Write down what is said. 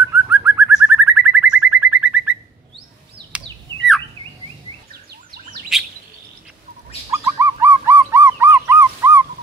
(no speech)